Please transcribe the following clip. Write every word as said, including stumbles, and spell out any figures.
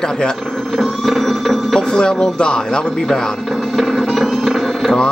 Got hit. Hopefully I won't die. That would be bad. Come on.